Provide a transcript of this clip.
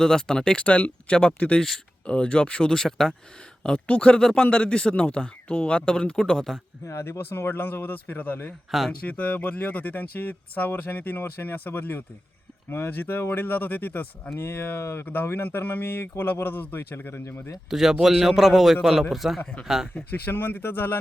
असताना टेक्स्टाईलच्या बाबतीतही जॉब शोधू शकता. तू खरं तर पंधारीत दिसत नव्हता, तू आतापर्यंत कुठं होता? मी आधीपासून वडिलांसोबतच फिरत आलोय. त्यांची इथं बदली होत होती, त्यांची 6 वर्षांनी 3 वर्षांनी असं बदली होते. मग जिथं वडील जात होते तिथंच. आणि 10वी नंतर ना मी कोल्हापुरात होतो, इचलकरंजीमध्ये. तुझ्या बोलण्यावर प्रभाव आहे शिक्षण तिथंच झालं. कोल्हापूरचा. हां. शिक्षण पण तिथंच झालं.